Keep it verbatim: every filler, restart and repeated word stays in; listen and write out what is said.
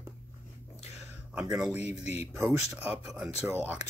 I'm gonna leave the post up until October.